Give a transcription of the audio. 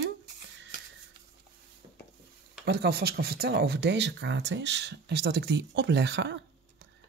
Wat ik alvast kan vertellen over deze kaart is dat ik die opleggen.